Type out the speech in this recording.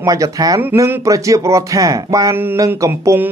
មជ្ឈដ្ឋាននិងប្រជាពលរដ្ឋថាបាននឹងកំពុង។